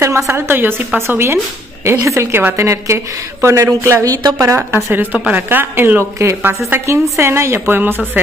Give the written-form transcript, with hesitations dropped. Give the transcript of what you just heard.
El más alto, yo sí paso bien. Él es el que va a tener que poner un clavito para hacer esto para acá. En lo que pasa esta quincena ya podemos hacer.